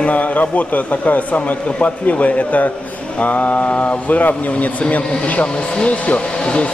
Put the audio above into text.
Работа такая самая кропотливая, это выравнивание цементно-песчаной смесью. Здесь